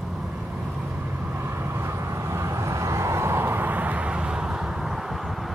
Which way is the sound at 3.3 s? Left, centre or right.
Right.